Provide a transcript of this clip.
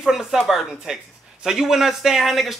From the suburbs in Texas. So you wouldn't understand how niggas.